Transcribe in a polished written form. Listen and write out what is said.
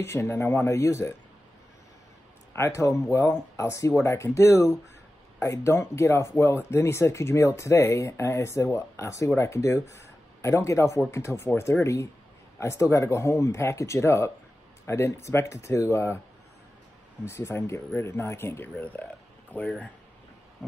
And I want to use it. I told him, well, I'll see what I can do. I don't get off. Well, then he said, could you mail it today? And I said, well, I'll see what I can do. I don't get off work until 4:30. I still got to go home and package it up. I didn't expect it to, let me see if I can get rid of it. No, I can't get rid of that glare.